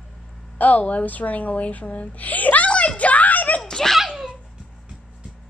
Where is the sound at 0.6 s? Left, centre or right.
Left.